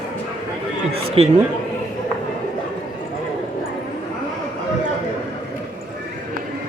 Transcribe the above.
Excuse me.